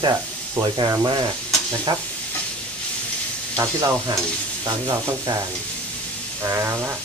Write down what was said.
จะสวยงามมากนะครับ ตามที่เราหั่นตามที่เราต้องการ เอาละ